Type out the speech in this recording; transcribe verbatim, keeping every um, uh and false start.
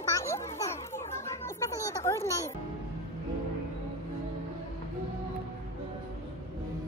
Buy it, especially the old men.